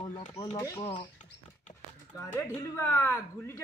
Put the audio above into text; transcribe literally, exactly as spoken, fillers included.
लप लप। अरे ढिलुआ गुल्ली।